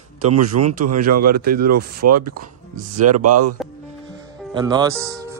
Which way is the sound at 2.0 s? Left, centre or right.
Right.